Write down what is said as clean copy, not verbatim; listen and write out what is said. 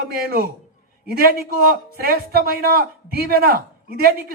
మేలు, ఇదే నీకు శ్రేష్టమైన దీవెన, ఇదే నీకు.